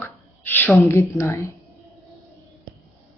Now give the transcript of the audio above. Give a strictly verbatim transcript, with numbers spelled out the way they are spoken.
সঙ্গীত নয়।